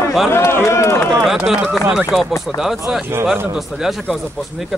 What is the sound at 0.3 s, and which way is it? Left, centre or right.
Run, left.